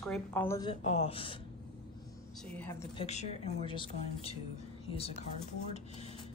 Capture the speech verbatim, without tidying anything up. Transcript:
Scrape all of it off. So you have the picture, and we're just going to use a cardboard.